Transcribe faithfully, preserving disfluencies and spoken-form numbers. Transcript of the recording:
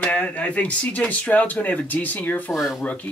That I think C J Stroud's gonna have a decent year for a rookie.